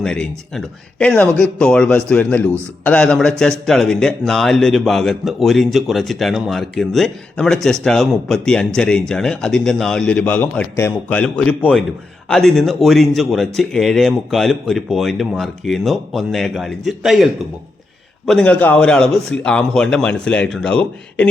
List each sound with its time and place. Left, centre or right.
0.0 s a man's voice: centre
18.3 s a man's voice: centre